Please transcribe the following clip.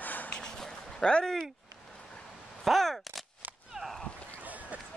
Ready? Fire!